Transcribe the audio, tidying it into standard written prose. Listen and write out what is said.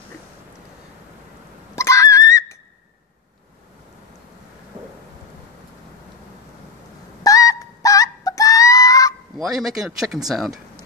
Why are you making a chicken sound?